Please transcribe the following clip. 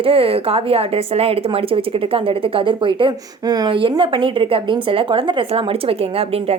Kavya dress எல்லாம் எடுத்து மடிச்சு வச்சுக்கிட்டு இருக்க. அந்த இடத்துக்கு கதிர் போயிட்டு என்ன பண்ணிட்டு இருக்க அப்படின்னு சொல்ல, குழந்தை ட்ரெஸ் எல்லாம் மடிச்சு வைக்கங்க அப்படின்றாங்க.